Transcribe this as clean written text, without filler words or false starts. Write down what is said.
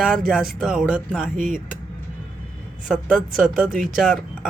जास्त आवडत नाहीत. सतत सतत विचार.